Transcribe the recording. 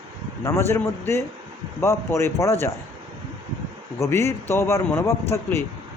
নামাজের মধ্যে বা পরে পড়া যায়। গভীর তওবার মনোভাব থাকলে।